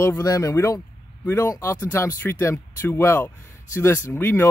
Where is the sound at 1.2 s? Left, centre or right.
Left.